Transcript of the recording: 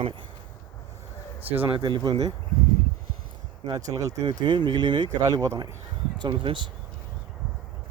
Season అయితే వెళ్ళిపోయింది. ఇంకా చిలకలు తిని తిని మిగిలినవి రాలిపోతున్నాయి చూడండి ఫ్రెండ్స్.